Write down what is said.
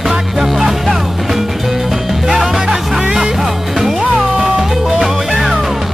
Black pepper. It'll make you sneeze. Whoa, whoa, yeah.